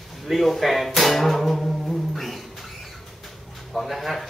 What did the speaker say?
เรียวแกน พร้อมนะฮะ